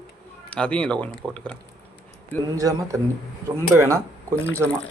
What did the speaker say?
அதையும் இதில் கொஞ்சம் போட்டுக்கிறேன். கொஞ்சமாக தண்ணி, ரொம்ப வேணாம், கொஞ்சமாக.